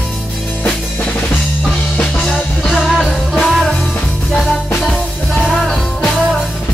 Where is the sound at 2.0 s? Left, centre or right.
Centre.